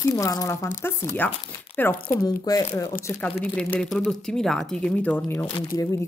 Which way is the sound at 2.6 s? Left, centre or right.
Left.